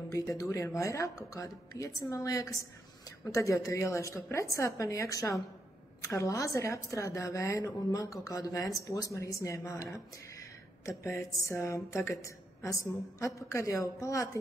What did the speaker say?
Bija te dūrieni vairāk, kaut kādi 5, man liekas. Un tad jau tev ielaiž to pretsāpeni iekšā, ar lāzeri apstrādā vēnu un man kaut kādu vēnas posmu arī izņēma ārā. Tāpēc tagad esmu atpakaļ jau palātiņā.